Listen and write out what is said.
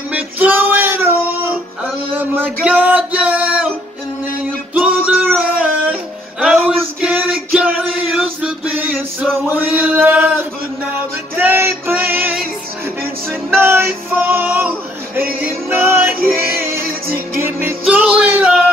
Me through it all. I let my guard down, and then you pulled the rug. I was getting kinda used to being someone you love, but now the day bleeds into nightfall, and you're not here to get me through it all.